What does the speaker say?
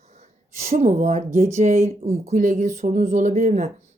Şu mu var? Gece uykuyla ilgili sorunuz olabilir mi?